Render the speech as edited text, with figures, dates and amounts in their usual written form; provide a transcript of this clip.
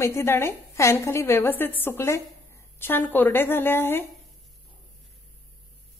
मेथी दाणे फॅन खाली व्यवस्थित सुकले, छान कोरडे झाले आहे.